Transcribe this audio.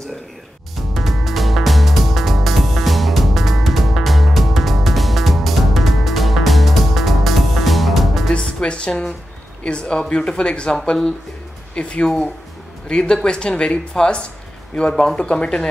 Earlier. This question is a beautiful example. If you read the question very fast, you are bound to commit an